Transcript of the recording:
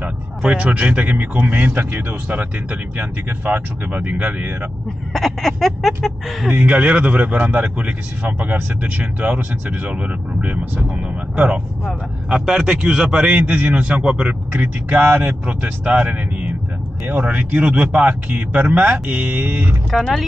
Poi c'ho gente che mi commenta che io devo stare attento agli impianti che faccio, che vado in galera. In galera dovrebbero andare quelli che si fanno pagare 700 euro senza risolvere il problema, secondo me. Però, vabbè. Aperta e chiusa parentesi, non siamo qua per criticare, protestare né niente. E ora ritiro due pacchi per me e canali.